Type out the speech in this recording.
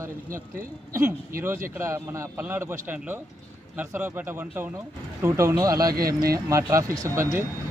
వారి విజ్ఞప్తి, ఈరోజు ఇక్కడ మన పల్నాడు బస్ స్టాండ్లో నరసరావుపేట 1 టౌను, 2 టౌను, అలాగే మా ట్రాఫిక్ సిబ్బంది,